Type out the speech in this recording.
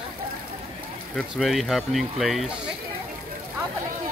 It's very happening place.